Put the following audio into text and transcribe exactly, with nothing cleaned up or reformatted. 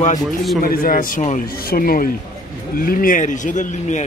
Waa ji, climatisation yi, sono yi, lumière yi, jeu de lumière.